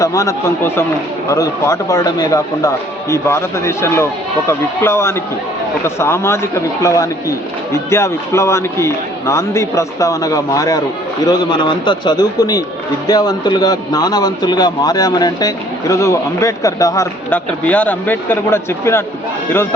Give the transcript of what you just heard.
సమానత్వం కోసము ఆ రోజు పాటుపడడమే కాకుండా ఈ భారతదేశంలో ఒక విప్లవానికి, ఒక సామాజిక విప్లవానికి, విద్యా విప్లవానికి నాంది ప్రస్తావనగా మారారు. ఈరోజు మనమంతా చదువుకుని విద్యావంతులుగా, జ్ఞానవంతులుగా మారామని అంటే ఈరోజు అంబేద్కర్, డాక్టర్ బిఆర్ అంబేద్కర్ కూడా చెప్పినట్టు ఈరోజు.